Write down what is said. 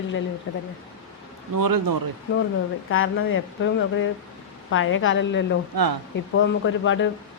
തന്നെ. 100-ൽ 100. 100 100. കാരണം എപ്പോഴും നമുക്ക് പഴയ കാലമല്ലല്ലോ. ഇപ്പോൾ നമുക്കൊരുപാട്.